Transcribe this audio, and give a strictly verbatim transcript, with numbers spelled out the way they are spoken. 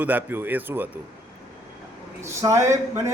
આપ્યું એ શું હતું? સાહેબ, મને.